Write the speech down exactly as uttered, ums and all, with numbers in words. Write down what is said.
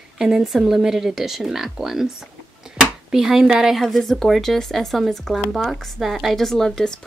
And then some limited edition MAC ones. Behind that, I have this gorgeous S L Miss Glam box that I just love displaying.